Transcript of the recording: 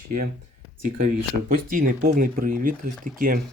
Ще цікавішою. Постійний повний привід, ось такі.